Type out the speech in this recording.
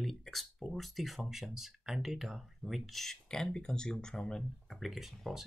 Exports the functions and data which can be consumed from an application process.